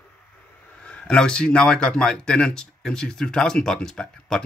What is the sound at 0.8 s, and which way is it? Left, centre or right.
Speech, centre.